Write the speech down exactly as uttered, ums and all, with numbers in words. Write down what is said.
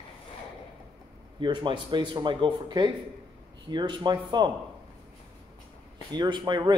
Here's my space for my gopher cave. Here's my thumb. Here's my wrist.